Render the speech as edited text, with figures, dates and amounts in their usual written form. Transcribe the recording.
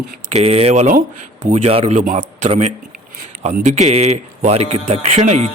కేవలం పూజారులు మాత్రమే. అందుకే వారికి దక్షిణ.